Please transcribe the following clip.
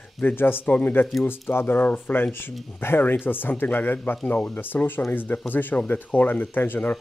They just told me that used other flange bearings or something like that, but no, the solution is the position of that hole and the tensioner.